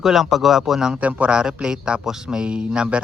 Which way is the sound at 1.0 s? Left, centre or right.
Right.